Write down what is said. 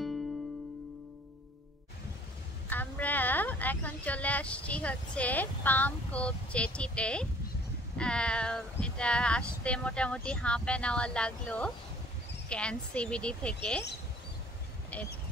আমরা এখন চলে আসছি হচ্ছে পাম কোভ জেটিতে। এটা আসতে মোটামুটি half an hour লাগলো can CBD থেকে।